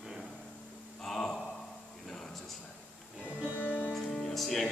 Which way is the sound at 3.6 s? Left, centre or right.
Left.